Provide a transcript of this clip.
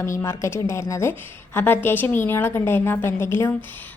മീൻ market ഉണ്ടായിരുന്നത്. അപ്പോൾ അത്യാവശ്യം മീനുകളൊക്കെ ഉണ്ടായിരുന്നു. അപ്പോൾ എന്തെങ്കിലും